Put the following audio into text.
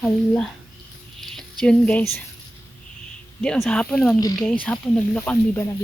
Hala. Yun guys. Di lang sa hapon naman gud guys. Hapon naglakuan di ba?